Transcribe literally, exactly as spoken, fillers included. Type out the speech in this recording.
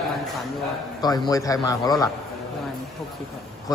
ประมาณสามโลครับ ต่อยมวยไทยมาของเราหลัก ประมาณหกสิบครับ